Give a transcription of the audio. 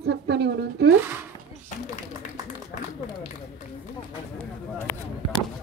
पनि हुनुहुन्थ्यो।